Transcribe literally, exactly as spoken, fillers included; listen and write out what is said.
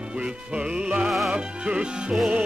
With her laughter so.